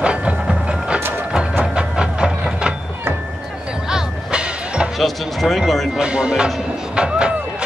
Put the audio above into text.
Justin Strangler in punt formation.